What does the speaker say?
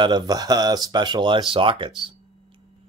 Of specialized sockets.